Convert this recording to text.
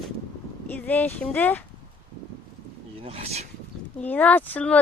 İzleyin şimdi. Yine aç. Yine açılmadı.